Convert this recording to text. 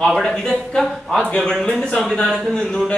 അവിടെ ഇതൊക്കെ ആ ഗവൺമെന്റ് സംവിധാനത്തിൽ നിന്നുകൊണ്ട്.